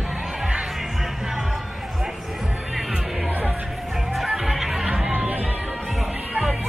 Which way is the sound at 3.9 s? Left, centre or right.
Centre.